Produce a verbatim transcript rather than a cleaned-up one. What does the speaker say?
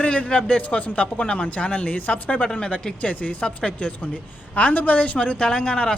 Related updates కోసం తప్పకుండా మన ఛానల్ని సబ్స్క్రైబ్ బటన్ మీద క్లిక్ చేసి సబ్స్క్రైబ్ చేసుకోండి. ఆంధ్రప్రదేశ్ మరియు తెలంగాణ రాష్ట్ర.